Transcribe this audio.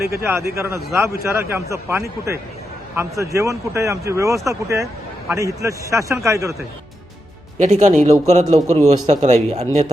पालिकेच्या अधिकाऱ्यांना जाब विचारा की आमचं पाणी कुठे आहे, आमचं जेवण कुठे आहे, आमची व्यवस्था कुठे आहे आणि इथलं शासन काय करतंय. या ठिकाणी लवकरात लवकर व्यवस्था करावी, अन्यथा.